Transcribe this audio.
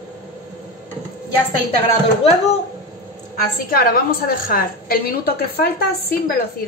Ya está integrado el huevo, así que ahora vamos a dejar el minuto que falta sin velocidad.